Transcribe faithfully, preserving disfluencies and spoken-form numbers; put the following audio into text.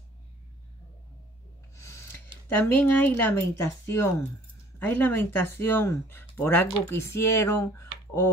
También hay lamentación, hay lamentación por algo que hicieron.